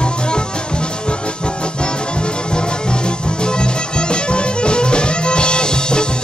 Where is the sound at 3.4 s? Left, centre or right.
Left.